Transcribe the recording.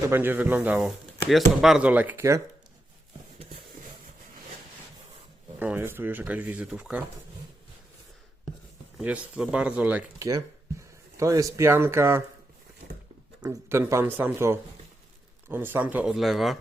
To będzie wyglądało. Jest to bardzo lekkie. O, jest tu już jakaś wizytówka. Jest to bardzo lekkie. To jest pianka. Ten pan sam to odlewa.